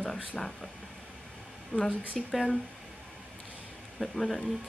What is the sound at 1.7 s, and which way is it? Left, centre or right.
Speech, left.